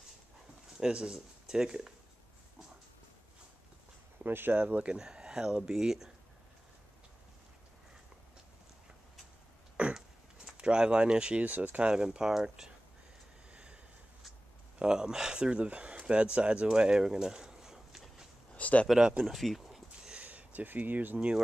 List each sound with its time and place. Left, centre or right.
0.7 s speech: centre
4.2 s speech: right
4.6 s speech: right
4.9 s speech: centre
9.8 s a sound: right
10.6 s speech: centre
11.9 s speech: centre
13.5 s a sound: centre
14.8 s speech: centre
18.5 s a sound: left
18.9 s speech: centre
19.2 s speech: centre
20.2 s a sound: right